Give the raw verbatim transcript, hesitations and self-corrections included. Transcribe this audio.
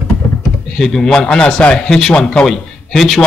Heading one, ana sa H one kawai, H one.